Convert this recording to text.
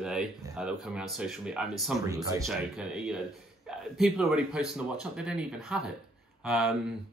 That were coming around social media. I mean, some of it was a joke, and you know, people are already posting the watch up. They don't even have it.